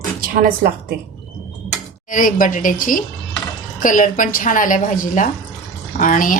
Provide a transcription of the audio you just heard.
छानच लागते. बटाट्याची कलर पण छान आला भाजीला आणि.